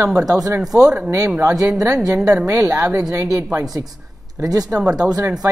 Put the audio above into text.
Number 1004, name Rajendran, gender male, average 98.6. Register number 1005.